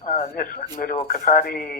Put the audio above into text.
అదే సార్, మీరు ఒకసారి.